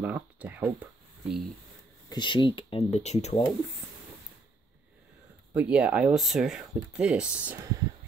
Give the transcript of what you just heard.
Out to help the Kashyyyk and the 212. But yeah, I also, with this,